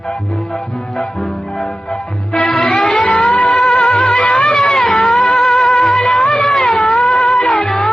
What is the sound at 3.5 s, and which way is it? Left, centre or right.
Music, centre.